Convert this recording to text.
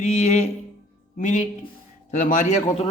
A minute. তাহলে মারিয়া কতটা?